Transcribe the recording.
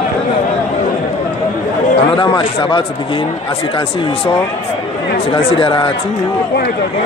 Another match is about to begin. As you can see, there are two.